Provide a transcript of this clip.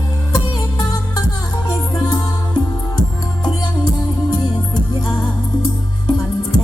ที่ตามไปสาม เครื่องใน10 อย่าง พัน